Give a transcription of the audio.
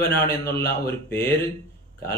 എന്നുള്ള ഒരു പേര്.